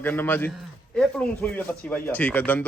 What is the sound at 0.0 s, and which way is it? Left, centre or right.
A man's voice, centre.